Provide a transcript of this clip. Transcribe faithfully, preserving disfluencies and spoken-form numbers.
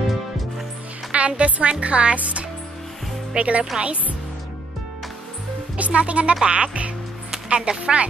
And this one cost regular price. There's nothing on the back and the front.